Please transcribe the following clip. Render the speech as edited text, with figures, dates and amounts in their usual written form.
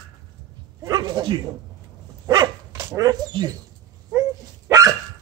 Yeah. Yeah.